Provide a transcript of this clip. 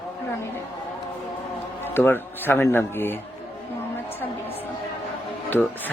রনি। তোমার স্বামীর নাম কি? মোহাম্মদ সাব্বির ইসলাম। তো।